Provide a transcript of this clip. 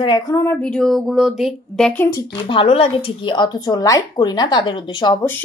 যারা এখনো আমার ভিডিওগুলো দেখেন ঠিকই, ভালো লাগে ঠিকই, অথচ লাইক করি না, তাদের উদ্দেশ্যে অবশ্যই।